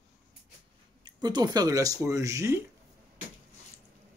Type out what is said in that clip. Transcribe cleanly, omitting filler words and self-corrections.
Peut-on faire de l'astrologie?